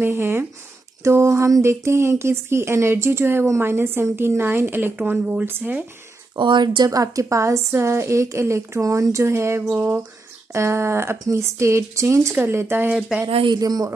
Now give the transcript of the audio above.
में है तो हम देखते हैं कि इसकी एनर्जी जो है वो -79 इलेक्ट्रॉन वोल्ट्स है। और जब आपके पास एक इलेक्ट्रॉन जो है वो अपनी स्टेट चेंज कर लेता है पैराहीलियम और